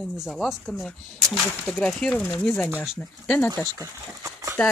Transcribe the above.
Не заласканная, не зафотографированная, не заняшная. Да, Наташка?